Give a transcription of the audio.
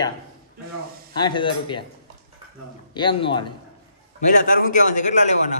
60,000 રૂપિયા એમ નો હાલે. મહિલા, તારે શું કહેવાનું છે? કેટલા લેવાના?